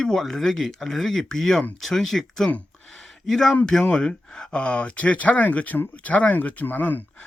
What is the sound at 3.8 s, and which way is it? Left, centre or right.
Speech, centre.